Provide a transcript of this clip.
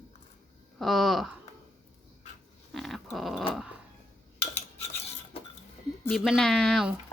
พอ พอ บีบมะนาว